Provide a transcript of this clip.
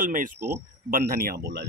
में इसको बंधनिया बोला।